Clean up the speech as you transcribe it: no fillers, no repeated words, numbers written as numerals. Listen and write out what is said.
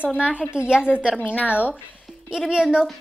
Personaje que ya has determinado, ir viendo.